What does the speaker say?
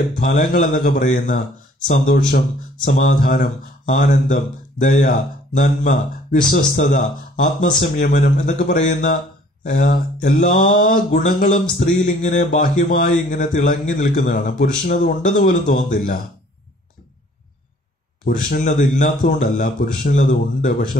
ഫലങ്ങൾ എന്നൊക്കെ പറയുന്ന സന്തോഷം, സമാധാനം, ആനന്ദം, ദയ, നന്മ, വിശ്വസ്തത, ആത്മസംയമനം എന്നൊക്കെ പറയുന്ന എല്ലാ ഗുണങ്ങളും സ്ത്രീയിൽ ഇങ്ങനെ ബാഹ്യമായി ഇങ്ങനെ തിളങ്ങി നിൽക്കുന്നതാണ്. പുരുഷനത് ഉണ്ടെന്ന് പോലും തോന്നത്തില്ല. പുരുഷനിൽ അത് ഇല്ലാത്തതുകൊണ്ടല്ല, പുരുഷനിൽ അത് ഉണ്ട്. പക്ഷെ